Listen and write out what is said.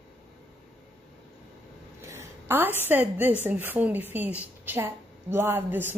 I said this in Fundi Fee's chat live this